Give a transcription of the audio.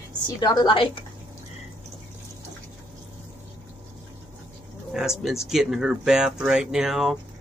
She don't like. Aspen's getting her bath right now.